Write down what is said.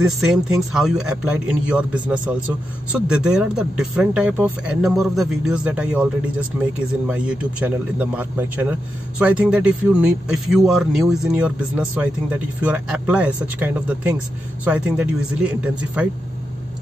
The same things how you applied in your business also. So there are the different type of n number of the videos that I already just make is in my YouTube channel, in the Mark Mike channel. So I think that if you are new is in your business, so I think that if you are apply such kind of the things, so I think that you easily intensified.